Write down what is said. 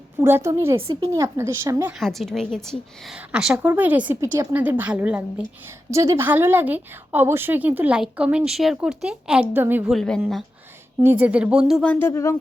পুরাতনী recipe নিয়ে আপনাদের সামনে হাজির হয়ে গেছি। আশা করব এই রেসিপিটি আপনাদের ভালো লাগবে। যদি ভালো লাগে অবশ্যই কিন্তু like, comment, share করতে একদমই ভুলবেন না। নিজেদের বন্ধুবান্ধব এবং